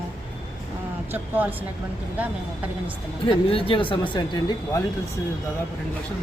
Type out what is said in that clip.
చెప్పుకోవాల్సినటువంటిదిగా మేము పరిగణిస్తున్నాం. నిరుద్యోగ సమస్య అంటే అండి, వాలంటీర్స్ దాదాపు 2 లక్షలు.